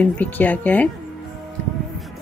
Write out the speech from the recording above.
भी किया गया है।